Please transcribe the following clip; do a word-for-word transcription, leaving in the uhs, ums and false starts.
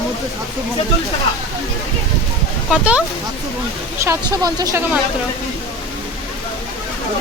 কত? সাতশো পঞ্চাশ টাকা মাত্র।